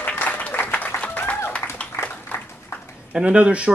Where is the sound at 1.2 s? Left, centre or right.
Left.